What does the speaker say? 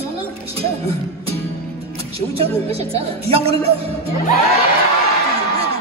Should we tell them? We should tell them. Do y'all want to know?